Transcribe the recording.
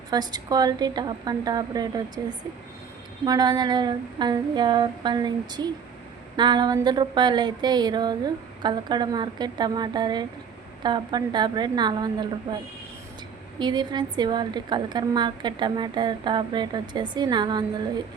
First quality top and top rate వచ్చేసి 350 రూపాయల నుంచి 400 రూపాయలు అయితే ఈరోజు Kalakada market tomato rate top and top rate 400 రూపాయలు. ఇది ఫ్రెండ్స్ ఇవాళ కలకడ మార్కెట్ టమాటా టాప్ రేట్ వచ్చేసి 400.